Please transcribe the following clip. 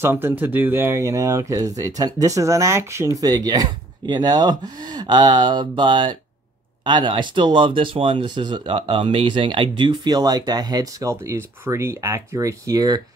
Something to do there, you know, because this is an action figure, you know? But I don't know. I still love this one. This is amazing. I do feel like that head sculpt is pretty accurate here.